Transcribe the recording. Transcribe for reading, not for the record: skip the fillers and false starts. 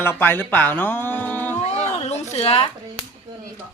เราไปหรือเปล่าเนาะ ลุงเสือ